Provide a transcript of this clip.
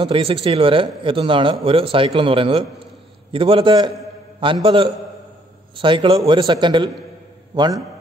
360 വരെ എത്തുന്നതാണ് ഒരു സൈക്കിൾ എന്ന് പറയുന്നത്. ഇതുപോലത്തെ 50 സൈക്കിള് ഒരു സെക്കൻഡിൽ 1.